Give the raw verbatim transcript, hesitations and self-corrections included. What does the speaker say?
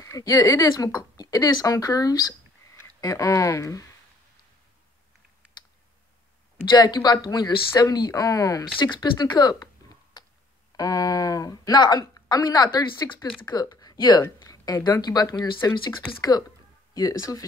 Yeah, it is. It is um Cruz. And um, Jack, you about to win your seventy um six Piston Cup. Um, nah, I, I mean not thirty-six Piston Cup. Yeah, and Dunk, you about to win your seventy-six Piston Cup. Yeah, it's official.